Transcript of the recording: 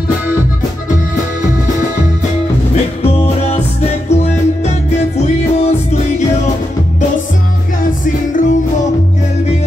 Mejor haz de cuenta que fuimos tú y yo, dos hojas sin rumbo que el viento.